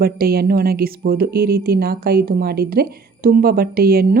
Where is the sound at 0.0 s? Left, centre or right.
Right.